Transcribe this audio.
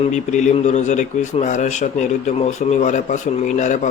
Prelim 2021. महाराष्ट्रात नैऋत्य मोसमी वाऱ्यापासून मिळणाऱ्या.